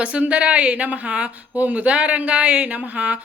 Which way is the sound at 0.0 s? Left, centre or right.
Right.